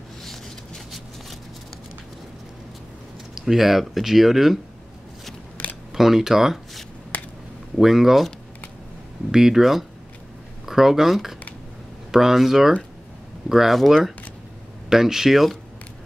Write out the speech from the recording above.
We have a Geodude, Ponyta, Wingull, Beedrill, Croagunk, Bronzor, Graveler, Bench Shield,